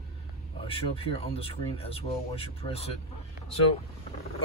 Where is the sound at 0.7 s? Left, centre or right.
Centre.